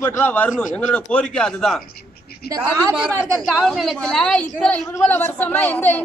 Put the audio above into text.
இன்ஸ்பெக்டரா வரணும். எங்களோட கோரிக்கை அதுதான். இந்த காந்தி மார்க்கெட் காவல் நிலையத்துல இத்தனை இவ்வளவு வருஷமா எந்த